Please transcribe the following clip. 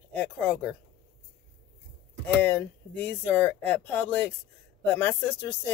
at Kroger. And these are at Publix. But my sister said